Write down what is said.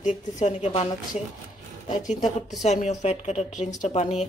দেখতেছি অনেকে বানাচ্ছে, তাই চিন্তা করতেছি আমিও ফ্যাট কাটার ড্রিঙ্কসটা বানিয়ে।